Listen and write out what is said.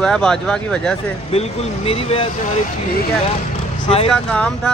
है बाजवा की वजह से। बिल्कुल मेरी वजह से हर एक चीज़ ठीक है, इसका काम था।